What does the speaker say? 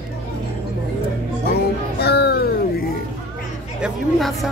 On Furry. If you not.